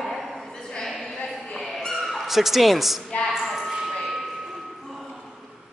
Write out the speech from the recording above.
Is this right? 16s. Yeah, wait.